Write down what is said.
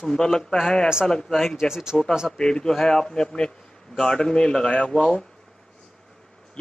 सुंदर लगता है। ऐसा लगता है कि जैसे छोटा सा पेड़ जो है आपने अपने गार्डन में लगाया हुआ हो।